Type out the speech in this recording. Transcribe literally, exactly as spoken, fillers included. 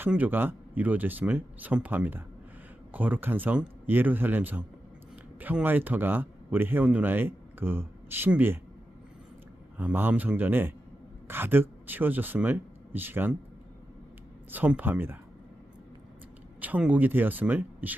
창조가 이루어졌음을 선포합니다. 거룩한 성 예루살렘 성, 평화의 터가 우리 혜원 누나의 그 신비의 마음 성전에 가득 채워졌음을 이 시간 선포합니다. 천국이 되었음을 이 시간.